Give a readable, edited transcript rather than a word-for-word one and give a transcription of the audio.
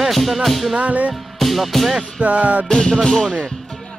Festa nazionale, la festa del dragone.